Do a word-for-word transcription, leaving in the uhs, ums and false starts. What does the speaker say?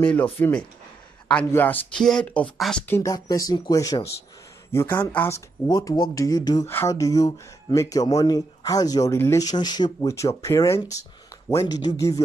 Male or female, and you are scared of asking that person questions. You can't ask, what work do you do? How do you make your money? How is your relationship with your parents? When did you give your